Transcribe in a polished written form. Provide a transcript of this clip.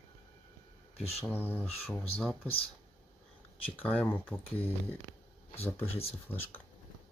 Пішов запис. Чекаємо, поки запишеться флешка.